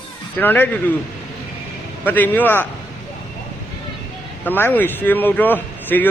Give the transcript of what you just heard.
ကျွန်တော်နဲ့အတူတူပုသိမ်မြို့ကသမိုင်းဝင်ရွှေမုတ်တော်စေတီ။